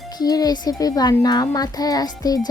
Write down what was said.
কি রেসিপি বা না মাথায় আসতে।